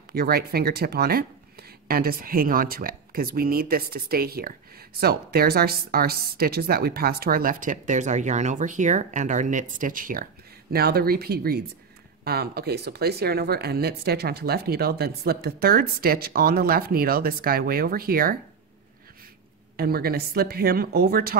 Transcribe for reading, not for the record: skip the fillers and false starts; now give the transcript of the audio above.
your right fingertip on it and just hang on to it because we need this to stay here. So there's our stitches that we passed to our left tip. There's our yarn over here and our knit stitch here. Now the repeat reads, okay, so place yarn over and knit stitch onto left needle, then slip the third stitch on the left needle, this guy way over here, and we're gonna slip him over top.